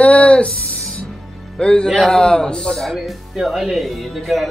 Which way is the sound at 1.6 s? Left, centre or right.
Centre.